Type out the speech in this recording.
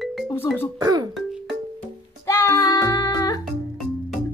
없어, 없어. 짠!